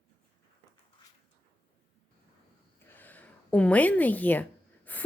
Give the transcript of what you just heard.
У мене є.